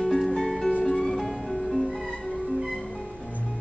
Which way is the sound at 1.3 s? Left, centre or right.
Centre.